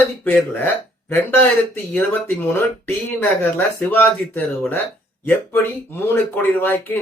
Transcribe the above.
பேர்ல 2023 டி நகர்ல சிவாஜி தெருவுல எப்படி 3 கோடி ரூபாய்க்கு